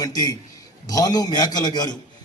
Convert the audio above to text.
భాను మేకల గారు.